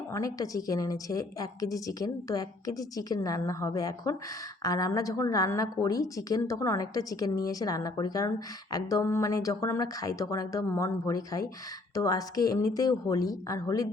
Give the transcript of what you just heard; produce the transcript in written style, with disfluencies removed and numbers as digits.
অনেকটা চিকেন এনেছে, 1 KG chicken. তো 1 কেজি চিকেন রান্না হবে এখন। আর আমরা যখন রান্না করি চিকেন, তখন অনেকটা চিকেন নিয়ে এসে রান্না করি, কারণ একদম মানে যখন আমরা খাই তখন একদম মন ভরে খাই। তো আজকে এমনিতেও হোলি, আর হোলির।